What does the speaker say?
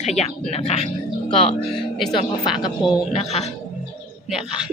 ขยับนะคะ ก็ในส่วนของฝากระโปรงนะคะ เนี่ยค่ะ